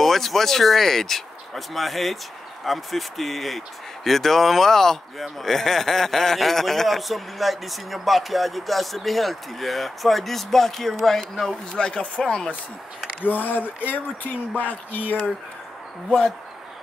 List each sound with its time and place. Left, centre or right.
0.0 s speech: centre
13.2 s speech: left